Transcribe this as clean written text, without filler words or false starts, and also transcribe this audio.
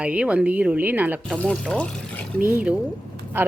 ಒಂದು ಈರುಳ್ಳಿ, 4 ಟೊಮೊಟೊ, ನೀರು.